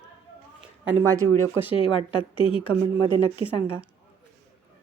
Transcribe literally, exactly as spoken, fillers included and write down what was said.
आणि माझे व्हिडिओ कसे वाटतात तेही कमेंटमध्ये नक्की सांगा.